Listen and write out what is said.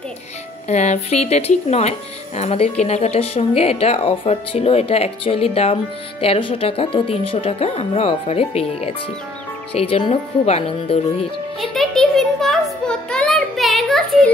ফ্রিতে ঠিক নয়, আমাদের কেনাকাটার সঙ্গে এটা অফার ছিল। এটা অ্যাকচুয়ালি দাম 1300 টাকা, তো 300 টাকা আমরা অফারে পেয়ে গেছি, সেই জন্য খুব আনন্দ রুহির। এতে টিফিন বক্স, বোতল আর ব্যাগও ছিল।